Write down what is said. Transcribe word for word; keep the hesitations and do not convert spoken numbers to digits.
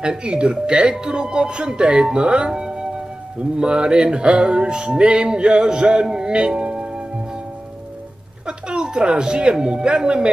En ieder kijkt er ook op zijn tijd naar. Maar in huis neem je ze niet. Het ultra zeer moderne.